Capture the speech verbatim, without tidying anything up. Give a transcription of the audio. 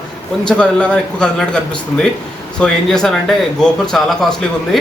కొంచెం కదిలినా కానీ ఎక్కువ కదిలినట్టు కనిపిస్తుంది. సో ఏం చేశానంటే, గోప్రో చాలా కాస్ట్లీగా ఉంది.